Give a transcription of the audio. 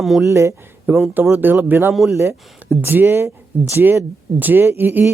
মূল্যে এবং তারপরে দেখলাম বিনামূল্যে JEE।